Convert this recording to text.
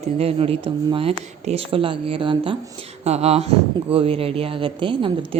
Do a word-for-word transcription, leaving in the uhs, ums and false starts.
ತಿಂದರೆ ನೋಡಿ, ತುಂಬ ಟೇಸ್ಟ್ಫುಲ್ ಆಗಿರುವಂಥ ಗೋಬಿ ರೆಡಿ ಆಗುತ್ತೆ. ನಮ್ಮ.